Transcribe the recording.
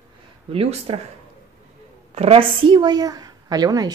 В люстрах. Красивая Алена.